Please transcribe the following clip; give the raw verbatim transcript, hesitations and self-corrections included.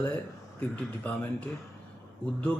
তিনটি ডিপার্টমেন্টের উদ্যোগ।